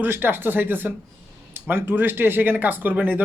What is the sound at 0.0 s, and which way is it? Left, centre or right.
Speech, right.